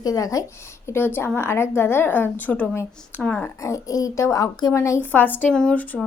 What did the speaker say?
দেখাই, এটা হচ্ছে আমার আরেক দাদার ছোটো মেয়ে। আমার এইটাও ওকে মানে এই ফার্স্ট টাইম আমি ওর।